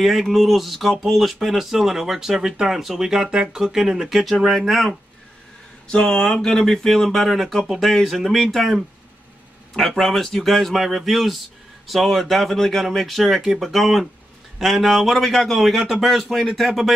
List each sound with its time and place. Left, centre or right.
0.0 s speech: centre
5.9 s a sound: centre
6.2 s speech: centre
9.8 s speech: centre